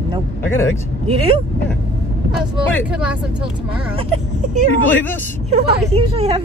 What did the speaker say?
Nope. I got eggs. You do? Yeah. As well, it could last until tomorrow. You believe this? You usually have